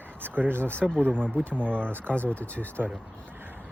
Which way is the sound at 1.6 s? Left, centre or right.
Left.